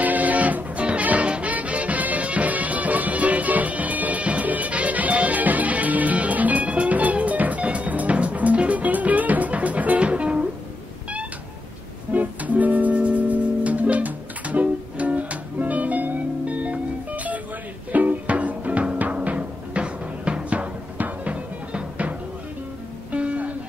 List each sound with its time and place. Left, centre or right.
0.0 s music: right
12.1 s music: right
12.9 s music: right
16.4 s music: right
23.1 s music: right